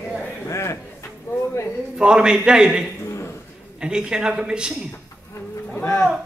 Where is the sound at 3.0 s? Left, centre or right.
Left.